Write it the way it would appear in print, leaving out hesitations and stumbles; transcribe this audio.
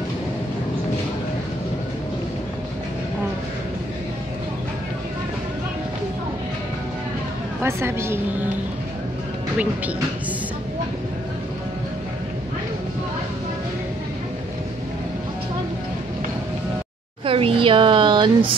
Wasabi, green peas. Korean.